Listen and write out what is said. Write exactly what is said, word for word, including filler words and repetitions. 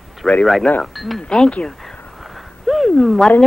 It's ready right now. Mm, thank you. Hmm, what an